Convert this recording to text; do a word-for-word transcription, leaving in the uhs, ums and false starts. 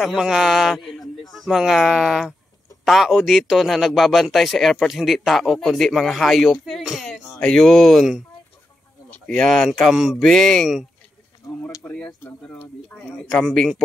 Ang mga mga tao dito na nagbabantay sa airport, hindi tao kundi mga hayop. Ayun. Yan, kambing. Oh, murag parehas lang pero di, Kambing po.